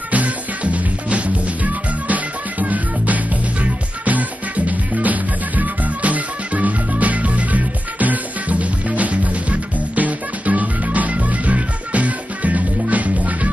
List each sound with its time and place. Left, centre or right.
0.1 s music: right